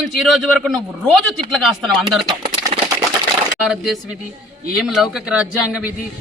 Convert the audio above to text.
ఈ రోజు వరకు నువ్వు రోజు తిట్లు కాస్తున్నావు అందరితో. భారతదేశం ఇది, ఏం లౌకిక రాజ్యాంగం ఇది?